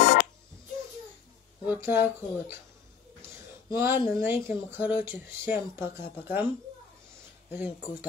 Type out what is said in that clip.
Вот так вот. Ну ладно, на этом, короче, всем пока-пока. Ринку.